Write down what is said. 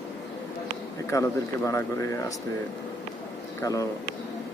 এই কালোদেরকে ভাড়া করে আসতে কালো।